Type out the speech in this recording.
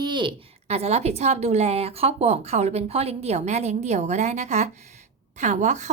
อาจจะรับผิดชอบดูแลครอบครัวของเขาหรือเป็นพ่อเลี้ยงเดี่ยวแม่เลี้ยงเดี่ยวก็ได้นะคะ ถามว่าเขา